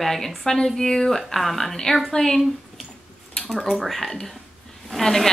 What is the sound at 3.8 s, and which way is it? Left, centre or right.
A woman's voice, centre.